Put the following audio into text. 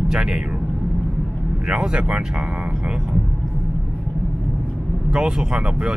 加点油，然后再观察啊，很好。高速换道不要。